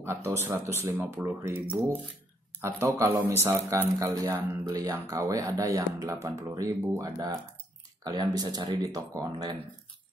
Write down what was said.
Atau 150.000, atau kalau misalkan kalian beli yang KW ada yang 80.000, ada, kalian bisa cari di toko online.